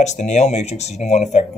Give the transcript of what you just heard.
Touch the nail matrix, you don't want to affect.